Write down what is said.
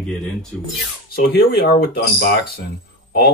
Get into it. So here we are with the unboxing. All